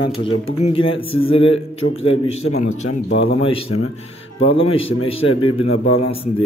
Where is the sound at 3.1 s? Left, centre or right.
Left.